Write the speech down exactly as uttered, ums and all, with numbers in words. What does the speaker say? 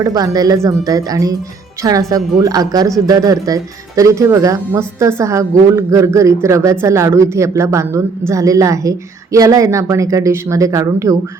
बांधायला जमतायत आणि छान असा गोल आकारसुद्धा धरतायत. तर इथे बघा, मस्त असा हा गोल गरगरीत रव्याचा लाडू इथे आपला बांधून झालेला आहे. याला आहे ना आपण एका डिशमध्ये काढून ठेवू.